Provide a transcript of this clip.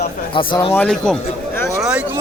আসসালামু আলাইকুম। ওয়ালাইকুম।